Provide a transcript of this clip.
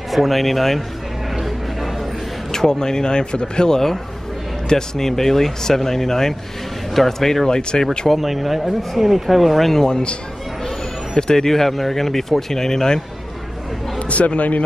$4.99. $12.99 for the pillow. Destiny and Bailey, $7.99. Darth Vader lightsaber, $12.99. I didn't see any Kylo Ren ones. If they do have them, they're going to be $14.99. $7.99.